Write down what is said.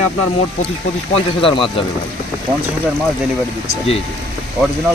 আপনার মোট 25 25 50,000 মাছ যাবে ভাই। 50,000 মাছ ডেলিভারি দিচ্ছে। জি জি। অরিজিনাল।